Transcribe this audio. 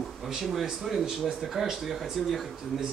Вообще моя история началась такая, что я хотел ехать на